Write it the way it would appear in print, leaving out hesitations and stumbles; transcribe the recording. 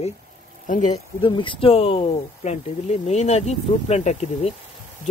ಹಾಗೆ ಇದು mixed plant. ಇದರಲ್ಲಿ ಮೇಯ್ನ್ ಆಗಿ ಫ್ರೂಟ್ ಪ್ಲಾಂಟ್ ಹಾಕಿದ್ದೀವಿ.